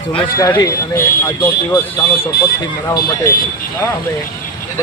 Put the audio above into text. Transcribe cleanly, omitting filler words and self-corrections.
જુલુસ કાઢી અને આજનો દિવસ શાનો શૌકતથી મનાવવા માટે અમે.